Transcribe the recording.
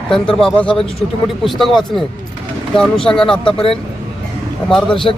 त्यानंतर बाबासाहेबांची छोटी मोठी पुस्तकं वाचणे, त्या अनुषंगानं आत्तापर्यंत मार्गदर्शक.